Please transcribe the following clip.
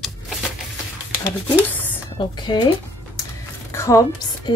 Argus, okay. Cubs.